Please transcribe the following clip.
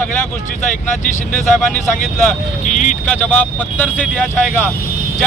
सगळ्या गोष्टीचा एकनाथजी शिंदे साहेबांनी सांगितलं की ईट का जवाब पत्थर से दिया जाएगा. ज्या